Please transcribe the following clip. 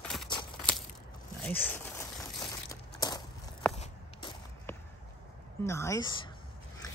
Nice. Nice.